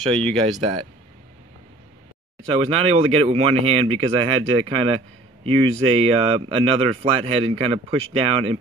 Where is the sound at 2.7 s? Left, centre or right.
Centre.